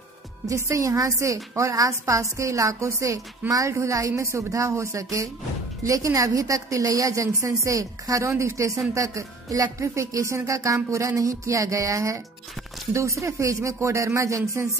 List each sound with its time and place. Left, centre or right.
0.5 s a woman's voice: right